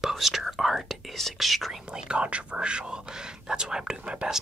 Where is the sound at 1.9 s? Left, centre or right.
Right.